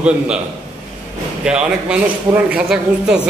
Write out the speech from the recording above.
না। অনেক মানুষ পুরান খাঁচা খুঁজতেছে।